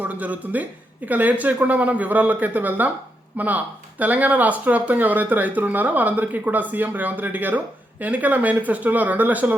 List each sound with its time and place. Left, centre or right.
0.0 s speech: centre